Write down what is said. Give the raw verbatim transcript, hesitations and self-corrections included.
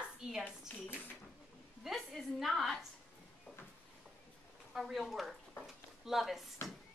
S E S T. This is not a real word. Lovest.